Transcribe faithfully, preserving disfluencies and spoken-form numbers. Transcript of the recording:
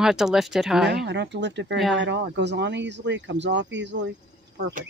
Have to lift it high. No, I don't have to lift it very high Yeah. at all. It goes on easily. It comes off easily. Perfect.